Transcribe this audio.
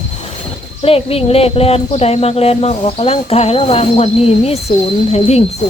เลขวิ่งเลขแลนผู้ใดมักแลนมาออกกำลังกายระหว่างวันนี้มี0ให้วิ่ง